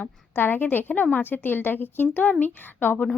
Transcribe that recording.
তার আগে দেখে নাও মাছের তেলটাকে কিন্তু আমি লবণ।